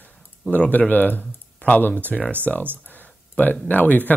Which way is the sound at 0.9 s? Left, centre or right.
Left.